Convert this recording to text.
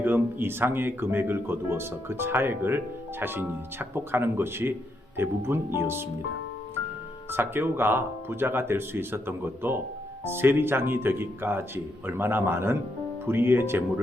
세금 이상의 금액을 거두어서 그 차액을 자신이 착복하는 것이 대부분이었습니다. 삭개오가 부자가 될 수 있었던 것도 세리장이 되기까지 얼마나 많은 불의의 재물을